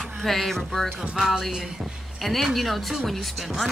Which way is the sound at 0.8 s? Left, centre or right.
Centre.